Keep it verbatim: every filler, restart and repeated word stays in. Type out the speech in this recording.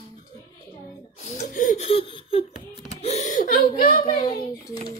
I'm coming.